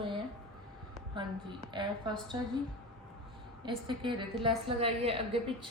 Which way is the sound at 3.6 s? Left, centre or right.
Centre.